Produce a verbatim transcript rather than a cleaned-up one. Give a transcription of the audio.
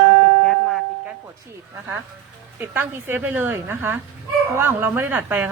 ติดแก๊สมาติดแก๊สหัวฉีดนะคะ ติดตั้ง P-Safe ได้เลยนะคะ เพราะว่าของเราไม่ได้ดัดแปลง